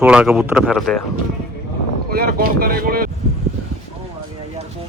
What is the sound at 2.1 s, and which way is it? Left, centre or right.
Speech, right.